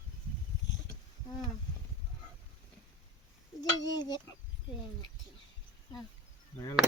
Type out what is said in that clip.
மேலே.